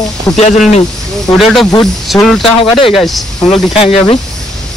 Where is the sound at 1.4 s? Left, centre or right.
Centre.